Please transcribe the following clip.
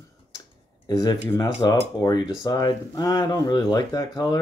Is if you mess up or you decide, I don't really like that color.